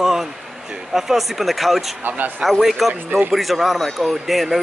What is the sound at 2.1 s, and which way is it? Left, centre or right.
Speech, right.